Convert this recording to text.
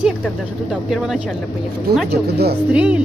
Сектор даже туда первоначально поехал. Кто туда, Начал когда? Стрелять.